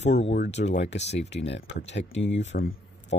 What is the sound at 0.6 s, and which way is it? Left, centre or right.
Speech, left.